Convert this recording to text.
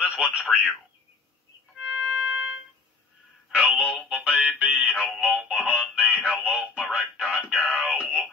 This one's for you. Hello, my baby, hello, my honey, hello, my ragtime gal.